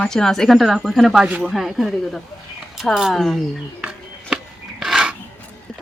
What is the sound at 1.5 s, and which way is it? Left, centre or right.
A woman's voice, centre.